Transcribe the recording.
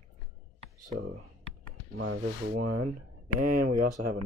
So my invisible one, and we also have